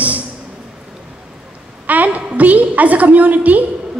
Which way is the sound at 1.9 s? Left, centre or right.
Right.